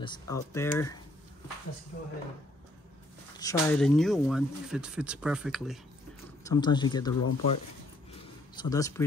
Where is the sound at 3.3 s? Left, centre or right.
Centre.